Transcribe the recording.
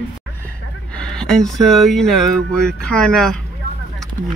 And so, you know, we're kind of,